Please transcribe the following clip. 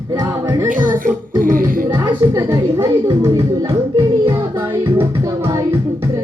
ರಾವಣನ ಸೊಕ್ಕು ಮುರಿದು ರಾಶಿ ಕದಳಿ ಹರಿದು ಮುರಿದು ಲಂಕಿಣಿಯ ಬಾಯಿ ಹೊಕ್ಕ ವಾಯುಪುತ್ರ.